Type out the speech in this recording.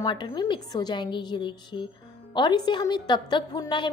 टमाटर में मिक्स हो जाएंगे। ये देखिए, और इसे हमें तब तक भूनना है।